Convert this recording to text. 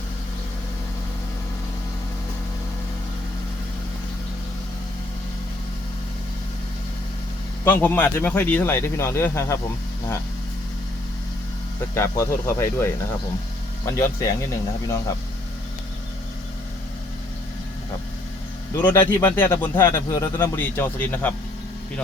กล้องผมอาจจะไม่ค่อยดีเท่าไหร่ด้วยพี่น้องเด้อนะครับผมนะฮะ ประกาศขอโทษขออภัยด้วยนะครับผมมันย้อนแสงนิดหนึ่งนะครับพี่น้องครับ นะครับ ดูรถได้ที่บ้านแต้ตำบลท่าอำเภอรัตนบุรีจังหวัดสุรินทร์นะครับ